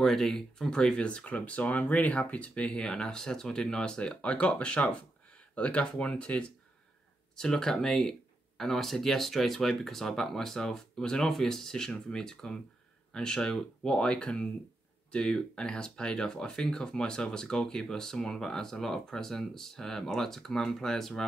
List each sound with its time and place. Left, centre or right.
0.0 s speech: centre